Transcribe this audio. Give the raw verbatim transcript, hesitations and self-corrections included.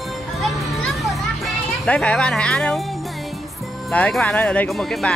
Đây phải bạn Hải An không? Đấy các bạn ơi, ở đây có một cái bàn.